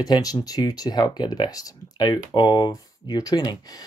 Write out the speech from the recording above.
Attention to help get the best out of your training.